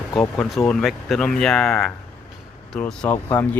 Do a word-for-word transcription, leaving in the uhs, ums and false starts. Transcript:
ประกอบคอนโซลแว็กเติมน้ำยา ตรวจสอบความเย็น